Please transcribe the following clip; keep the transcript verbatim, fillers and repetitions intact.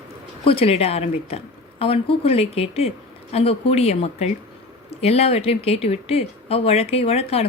கூச்சலிட ஆரம்பித்தான். அவன் கூக்குரலை கேட்டு அங்கு கூடிய மக்கள் எல்லாவற்றையும் கேட்டுவிட்டு அவ்வழக்கை வழக்காடும்.